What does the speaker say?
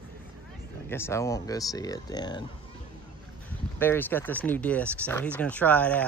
I guess I won't go see it then. Barry's got this new disc, so he's gonna try it out.